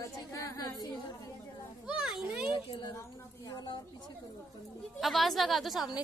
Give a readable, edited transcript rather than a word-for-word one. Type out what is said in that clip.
वो आई नहीं। आवाज लगा दो सामने।